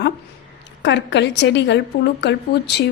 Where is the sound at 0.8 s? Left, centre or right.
Left.